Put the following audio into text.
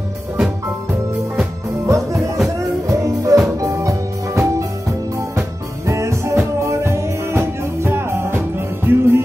Must be missing an angel. Missing one angel child, 'cause you.